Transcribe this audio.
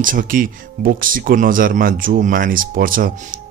कि बोक्सीको नजरमा जो मानिस पर्छ।